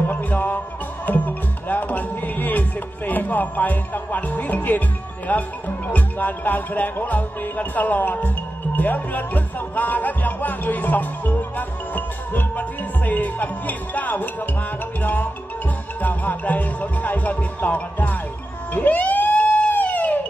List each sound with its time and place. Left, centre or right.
0.0 s music: left
1.0 s speech: left
18.7 s emergency vehicle: left
19.4 s police car: left
19.7 s a sound: left